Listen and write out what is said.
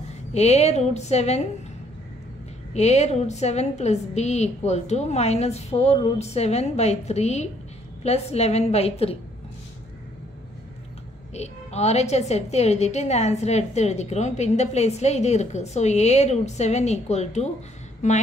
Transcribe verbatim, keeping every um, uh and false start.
A root seven a root seven plus b equal to minus four root seven by three plus eleven by three. R H S எடுத்து எழுதிட்டு இந்த ஆன்சரை எடுத்து எழுதிக்கிறோம். இப்போ இந்த பிளேஸில் இது இருக்குது. So a root seven equal to.